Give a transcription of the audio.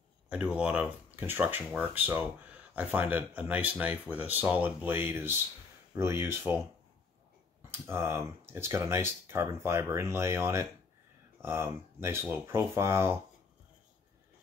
I do a lot of construction work, so I find a nice knife with a solid blade is really useful. It's got a nice carbon fiber inlay on it, nice low profile.